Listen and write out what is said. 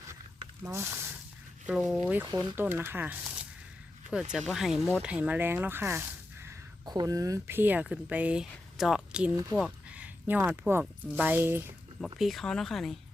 มา โรยโคนต้นนะคะ เพื่อจะบ่ให้มดให้แมลงเนาะค่ะ ขนเพี้ยขึ้นไปเจาะกินพวก ยอดพวกใบ บักพริกเขาเนาะค่ะนี่